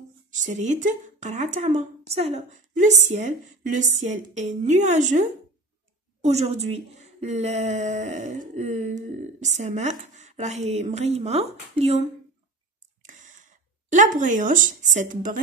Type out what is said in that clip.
شريت قرعة تاع ماء، سهلة. Le ciel est nuageux aujourd'hui. السماء راهي مغيمة اليوم. La brioche, cette.